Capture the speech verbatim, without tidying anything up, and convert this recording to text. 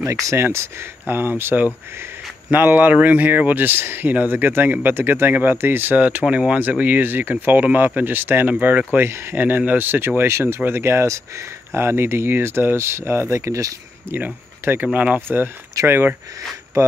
Makes sense. Um, so not a lot of room here. We'll just, you know, the good thing, but the good thing about these uh, twenty-ones that we use, you can fold them up and just stand them vertically. And in those situations where the guys uh, need to use those, uh, they can just, you know, take them right off the trailer. But